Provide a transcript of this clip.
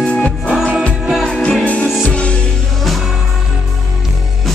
Follow me back with the sun in your eyes.